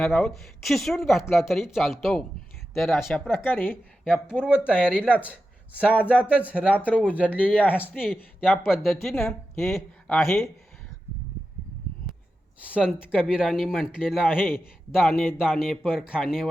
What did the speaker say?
आहोत. खिसून घातला तरी चालतो. तर अशा प्रकारे या पूर्वतयारीलाच साजातच रात्र उजडलेली असती, त्या पद्धतीनं हे आहे. संत कबीरांनी म्हटलेलं आहे, दाणे दाणे पर खाने.